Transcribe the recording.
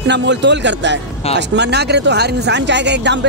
इतना मोल तोल करता है। हाँ। कस्टमर ना करे तो हर इंसान चाहेगा एक दाम पे।